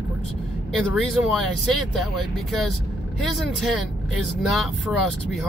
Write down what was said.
And the reason why I say it that way, because his intent is not for us to be